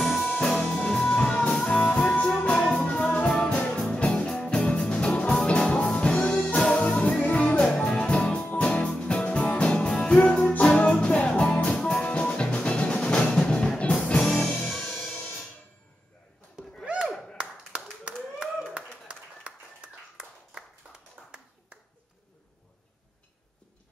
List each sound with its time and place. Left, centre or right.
0.0 s music: centre
0.5 s music: centre
3.7 s music: centre
4.9 s music: left
7.6 s music: centre
8.6 s music: centre
12.1 s music: left
14.2 s music: centre
16.8 s a sound: centre
17.7 s clapping: right
21.2 s a sound: centre